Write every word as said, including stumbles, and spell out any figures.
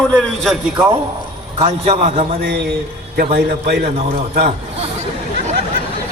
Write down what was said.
नवऱ्याला विचारते का हो, कालच्या भागामध्ये त्या बाईला पहिला नवरा होता.